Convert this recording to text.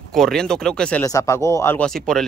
Corriendo, creo que se les apagó algo así por el